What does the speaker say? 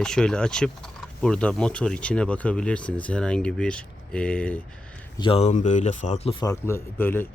Şöyle açıp burada motor içine bakabilirsiniz. Herhangi bir yağın böyle farklı farklı böyle.